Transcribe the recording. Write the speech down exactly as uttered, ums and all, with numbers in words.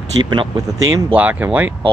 Keeping up with the theme, black and white.